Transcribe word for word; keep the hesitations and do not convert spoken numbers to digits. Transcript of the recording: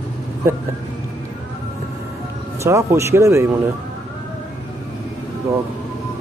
چقدر خوشگله میمونه.